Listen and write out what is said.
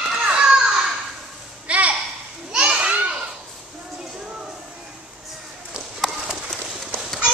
Net.